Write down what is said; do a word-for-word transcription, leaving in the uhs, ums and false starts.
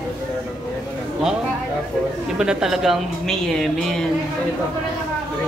Wow. Iba na talaga ang Miyemen. Ito.